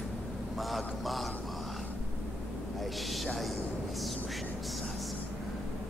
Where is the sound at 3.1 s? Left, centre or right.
Centre.